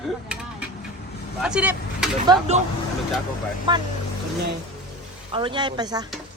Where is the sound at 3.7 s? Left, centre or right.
Centre.